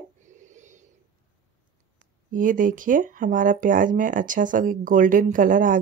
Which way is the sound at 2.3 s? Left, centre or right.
Right.